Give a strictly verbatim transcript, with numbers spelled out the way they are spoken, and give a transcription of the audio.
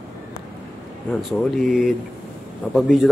Yan, solid. Kapag video.